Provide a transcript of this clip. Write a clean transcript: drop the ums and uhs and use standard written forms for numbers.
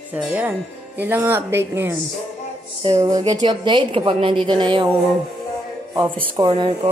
So, yan. Yan lang ang update ngayon. So, we'll get you update kapag nandito na yung office corner ko.